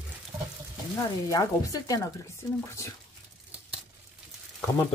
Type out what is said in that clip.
옛날에 약 없을 때나 그렇게 쓰는 거죠. 간만.